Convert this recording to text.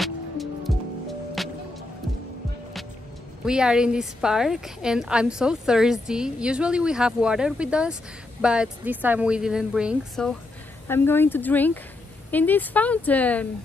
We are in this park and I'm so thirsty. Usually we have water with us, but this time we didn't bring, so I'm going to drink in this fountain.